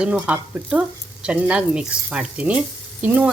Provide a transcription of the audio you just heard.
ಅದನ್ನು ಹಾಕಿಬಿಟ್ಟು ಚೆನ್ನಾಗಿ ಮಿಕ್ಸ್ ಮಾಡ್ತೀನಿ. ಇನ್ನೂ.